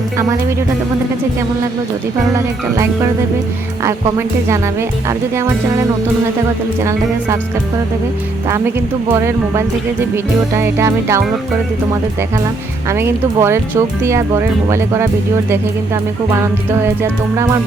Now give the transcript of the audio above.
আমার এই ভিডিওটা তোমাদের কাছে কেমন লাগলো? যদি ভালো লাগে একটা লাইক করে দেবে আর কমেন্টে জানাবে। আর যদি আমার চ্যানেলে নতুন হয়ে থাকো তাহলে চ্যানেলটাকে সাবস্ক্রাইব করে দেবে। তা আমি কিন্তু বরের মোবাইল থেকে যে ভিডিওটা এটা আমি ডাউনলোড করে দিয়ে তোমাদের দেখালাম। আমি কিন্তু বরের চোখ দিয়ে আর বরের মোবাইলে করা ভিডিও দেখে কিন্তু আমি খুব আনন্দিত হয়েছি। আর তোমরা আমার